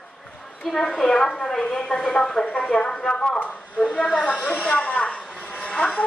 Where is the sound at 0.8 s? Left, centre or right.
Centre.